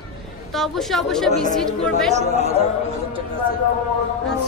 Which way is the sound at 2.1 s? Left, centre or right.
Centre.